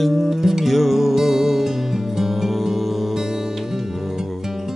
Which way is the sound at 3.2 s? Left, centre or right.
Centre.